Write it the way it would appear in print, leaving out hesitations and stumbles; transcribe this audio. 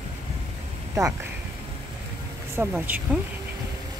Так, собачка.